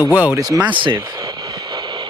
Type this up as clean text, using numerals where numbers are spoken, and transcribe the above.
The world. It's massive.